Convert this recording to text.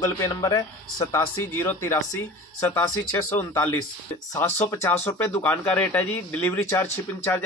Google पे number है 8708387639। 750 रुपये दुकान का रेट है जी। Delivery charge, shipping charge.